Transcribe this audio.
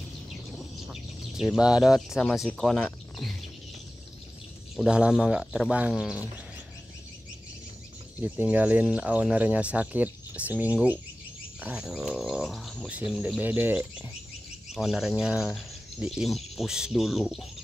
Si Badot sama si Kona udah lama nggak terbang, ditinggalin ownernya sakit seminggu. Aduh, musim DBD, ownernya diimpus dulu.